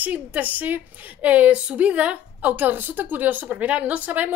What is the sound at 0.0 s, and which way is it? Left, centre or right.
Speech, right.